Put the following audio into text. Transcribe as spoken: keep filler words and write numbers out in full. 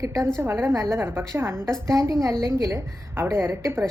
കിട്ടാന്ന് വെച്ചാൽ വളരെ നല്ലതാണ്. പക്ഷേ അണ്ടർസ്റ്റാൻഡിങ് അല്ലെങ്കിൽ അവിടെ ഇരട്ടി പ്രശ്നം.